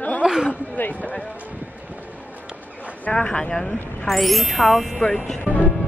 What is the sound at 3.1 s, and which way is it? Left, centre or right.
Speech, centre.